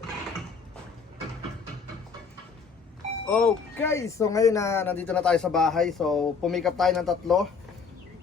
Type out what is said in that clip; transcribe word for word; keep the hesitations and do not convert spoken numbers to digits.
Okay, so ngayon na nandito na tayo sa bahay. So pumick up tayo ng tatlo.